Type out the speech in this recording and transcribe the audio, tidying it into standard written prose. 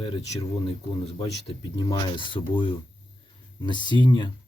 Червоний конус, бачите, піднімає з собою насіння.